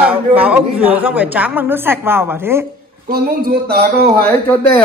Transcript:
Bảo ông rửa xong phải tráng bằng nước sạch vào, bảo thế. Con muốn rửa ta có hãy cho đẻ.